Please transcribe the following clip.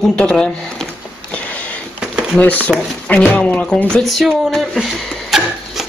3. Adesso vediamo la confezione.